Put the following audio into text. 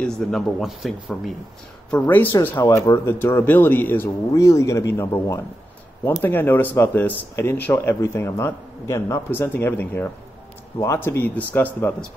Is the number one thing for me. For racers, however, the durability is really going to be number one. One thing I noticed about this, I didn't show everything. I'm not, again, not presenting everything here. A lot to be discussed about this.